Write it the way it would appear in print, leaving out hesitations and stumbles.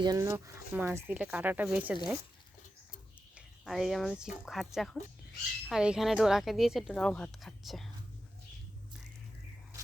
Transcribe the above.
জন্য মাছ দিলে কাঁটাটা বেঁচে দেয়। আর এই আমাদের চিকু খাচ্ছে এখন। আর এখানে ডোরাকে দিয়েছে, ডোরাও ভাত খাচ্ছে।